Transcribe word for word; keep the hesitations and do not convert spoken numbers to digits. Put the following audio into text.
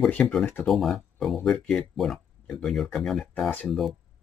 Por ejemplo, en esta toma podemos ver que, bueno, el dueño del camión está haciendo